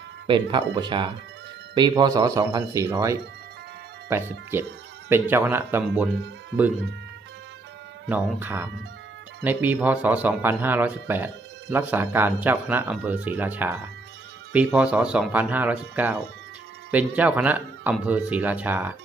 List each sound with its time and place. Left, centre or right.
0.3 s speech: right
5.0 s speech: centre
8.1 s speech: centre